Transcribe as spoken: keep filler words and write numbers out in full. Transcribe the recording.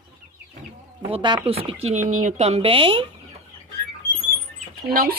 Vou dar pros pequenininhos também. Não.